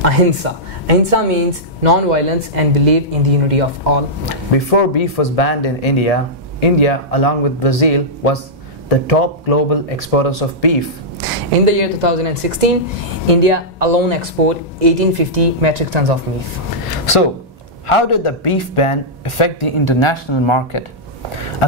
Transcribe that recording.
Ahimsa. Ahimsa means non-violence and belief in the unity of all life. Before beef was banned in India, India along with Brazil was the top global exporters of beef. In the year 2016, India alone exported 1850 metric tons of beef. So, how did the beef ban affect the international market?